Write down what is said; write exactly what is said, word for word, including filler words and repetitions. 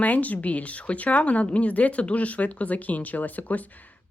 Менш-більш. Хоча вона, мені здається, дуже швидко закінчилась. Якось.